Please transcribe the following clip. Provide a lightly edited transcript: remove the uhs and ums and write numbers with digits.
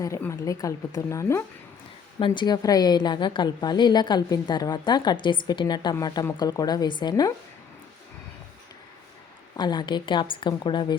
మళ్ళీ కలుపుతున్నాను. మంచిగా ఫ్రై అయ్యేలాగా కలపాలి. ఇలా కలిపిన తర్వాత కట్ చేసి పెట్టిన టమాటా ముక్కలు కూడా వేసాను. అలాగే క్యాప్సికమ్ కూడా.